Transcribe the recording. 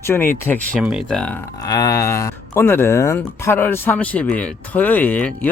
준이 택시입니다. 오늘은 8월 30일 토요일.